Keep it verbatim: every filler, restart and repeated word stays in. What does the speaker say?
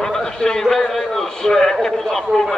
Van de F C Wijrijders op ons afkomen.